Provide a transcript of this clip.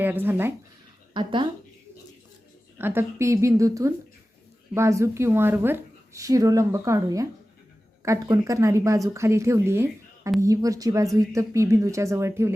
तयार झाला आहे. आता आता पी बिंदूतून बाजू QRवर शिरोलंब काढूया. काटकोन करणारी बाजू खाली ठेवली आहे आणि ही वरची बाजू इथं पी बिंदूच्या जवळ ठेवली.